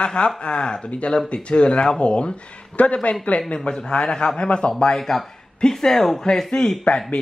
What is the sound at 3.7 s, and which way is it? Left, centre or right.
Speech, left.